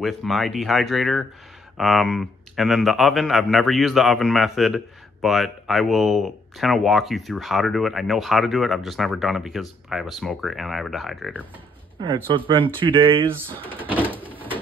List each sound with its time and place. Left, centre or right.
0.0 s speech: centre
12.0 s speech: centre
14.0 s bird: centre